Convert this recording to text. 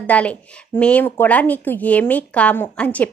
అబద్ధాలే, మేము కూడా నీకు ఏమీ కాము అని చెప్పి.